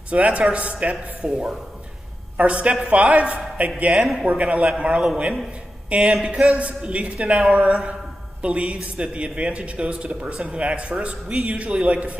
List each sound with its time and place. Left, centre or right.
0.1 s a man's voice: right
1.2 s speech: centre
2.3 s a man's voice: right
3.9 s a man's voice: centre
4.3 s a man's voice: right